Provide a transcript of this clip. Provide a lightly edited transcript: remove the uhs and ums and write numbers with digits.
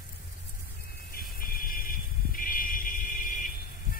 (no speech)